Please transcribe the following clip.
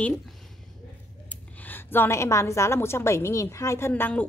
Giò này em bán với giá là 170.000, hai thân đang nụ.